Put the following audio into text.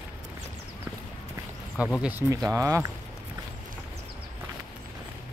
가보겠습니다.